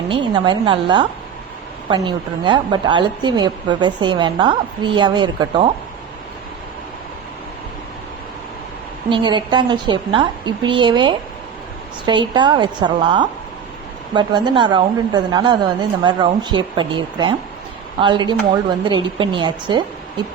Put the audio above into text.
பண்ணி இந்த மாதிரி நல்லா பண்ணி விட்ருங்க. பட் அழுத்தி பிசைய வேண்டாம், ஃப்ரீயாகவே இருக்கட்டும். நீங்கள் ரெக்டாங்கிள் ஷேப்னால் இப்படியேவே ஸ்ட்ரைட்டாக வச்சிடலாம். பட் வந்து நான் ரவுண்டுன்றதுனால அதை வந்து இந்த மாதிரி ரவுண்ட் ஷேப் பண்ணியிருக்கிறேன். ஆல்ரெடி மோல்டு வந்து ரெடி பண்ணியாச்சு.